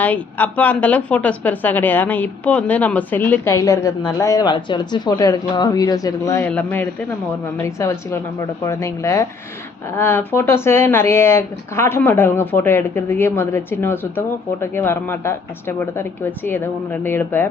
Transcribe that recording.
அப்போ அந்தளவுக்கு ஃபோட்டோஸ் பெருசாக கிடையாது. ஆனால் இப்போ வந்து நம்ம செல்லு கையில் இருக்கிறதுனால வளைச்சி வளைச்சி ஃபோட்டோ எடுக்கலாம், வீடியோஸ் எடுக்கலாம், எல்லாமே எடுத்து நம்ம ஒரு மெமரிஸாக வச்சுக்கலாம் நம்மளோட குழந்தைங்கள. ஃபோட்டோஸு நிறைய காட்ட மாட்டாங்க. ஃபோட்டோ எடுக்கிறதுக்கே முதல்ல சின்ன சுத்தமாக ஃபோட்டோக்கே வரமாட்டா. கஷ்டப்பட்டு தான் நிற்க வச்சு ஏதோ ஒன்று ரெண்டு எடுப்பேன்.